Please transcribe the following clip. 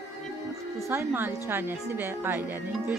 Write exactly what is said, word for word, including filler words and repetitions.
Kutlusay malikanəsi və ailənin göz